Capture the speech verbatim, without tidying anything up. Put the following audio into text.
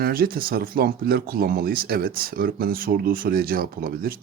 Enerji tasarruflu ampuller kullanmalıyız. Evet, öğretmenin sorduğu soruya cevap olabilir.